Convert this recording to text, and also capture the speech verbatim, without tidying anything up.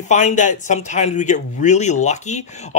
Find that sometimes we get really lucky.